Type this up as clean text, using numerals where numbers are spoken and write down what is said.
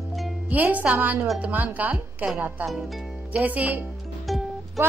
यह सामान्य वर्तमान काल कहलाता है। जैसे वह